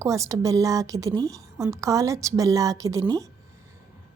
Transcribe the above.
ಅಷ್ಟು ಬೆಲ್ಲ ಹಾಕಿದ್ದೀನಿ, ಒಂದು ಕಾಲಚ್ಚು ಬೆಲ್ಲ ಹಾಕಿದ್ದೀನಿ.